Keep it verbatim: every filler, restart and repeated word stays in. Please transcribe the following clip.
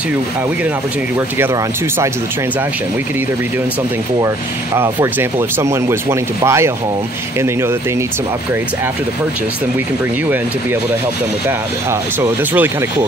To, uh, we get an opportunity to work together on two sides of the transaction. We could either be doing something for, uh, for example, if someone was wanting to buy a home and they know that they need some upgrades after the purchase, then we can bring you in to be able to help them with that. Uh, so that's really kind of cool.